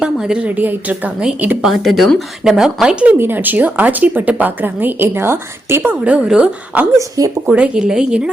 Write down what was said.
மாதிரி ரெடி ஆயிட்டு இருக்காங்க. இது பார்த்ததும் நம்ம மைதிலி மீனாட்சியும் ஆச்சரியப்பட்டு பாக்குறாங்க. ஏன்னா தீபாவோட ஒரு அங்க ஷேப்பு கூட இல்லை, என்னடா.